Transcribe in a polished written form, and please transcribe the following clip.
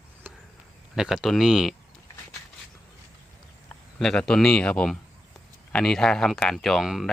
แล้วก็ต้นนี้ แล้วก็ต้นนี้ครับผม อันนี้ถ้าทำการจอง